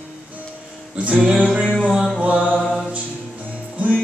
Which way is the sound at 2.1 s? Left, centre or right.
Right.